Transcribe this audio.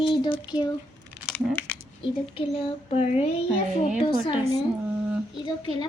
ഇതൊക്കെയോ? ഇതൊക്കെല്ലാം പഴയ ഫോട്ടോസ് ആണ്. ഇതൊക്കെല്ലാം.